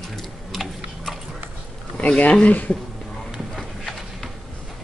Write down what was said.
I got it.